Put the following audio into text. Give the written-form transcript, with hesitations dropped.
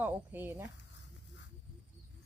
ก็โอเคนะ